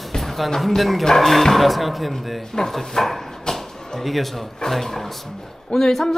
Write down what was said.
약간 힘든 경기라 생각했는데 어쨌든 이겨서 다행인 것 같습니다. 오늘 삼성.